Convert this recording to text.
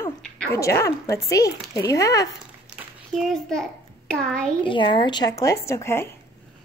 Good job. Let's see. What do you have? Here's the guide. Your checklist, okay.